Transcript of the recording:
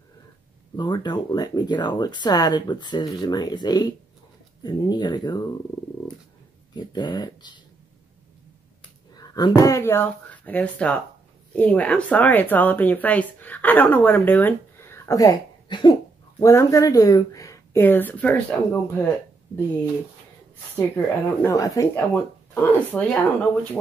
Lord, don't let me get all excited with scissors in my hand. See? And then you got to go get that. I'm bad, y'all. I got to stop. Anyway, I'm sorry it's all up in your face. I don't know what I'm doing. Okay. What I'm going to do is, first I'm going to put the sticker. I don't know. I think I want, honestly, I don't know which one.